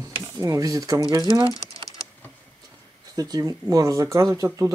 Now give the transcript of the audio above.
Ну, визитка магазина. Кстати, можно заказывать оттуда.